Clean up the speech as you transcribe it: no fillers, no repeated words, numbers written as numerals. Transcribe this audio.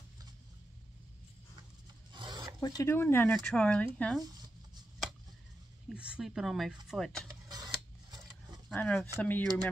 What you doing down there, Charlie, huh? He's sleeping on my foot. I don't know if some of you remember.